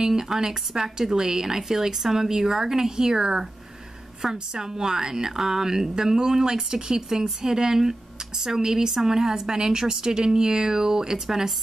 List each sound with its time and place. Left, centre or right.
0.0 s a woman's voice: centre